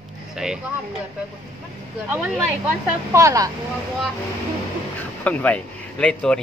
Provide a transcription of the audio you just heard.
ใส่ ก็ห้ามเกิดไปพุ่น มันเกิด เอามันไว้ก่อนซะพอละ บัว บัว มันไว้เลยตัวนี้